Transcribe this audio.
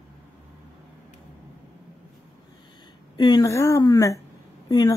Une rame. Une.